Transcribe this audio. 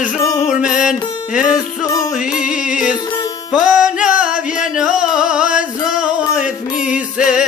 Zhurmen e stuhis, po na vjen o Zot mise.